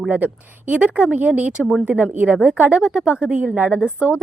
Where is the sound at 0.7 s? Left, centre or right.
Right.